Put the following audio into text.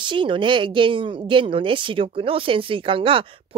のね、現のね、主力の潜水艦がポ